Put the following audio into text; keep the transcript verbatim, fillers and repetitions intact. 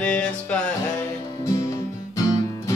Satisfied.